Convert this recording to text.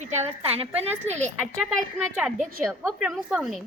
पीठावर स्थानापन्न असलेले आजच्या कार्यक्रमाचे अध्यक्ष व प्रमुख पाहुणे.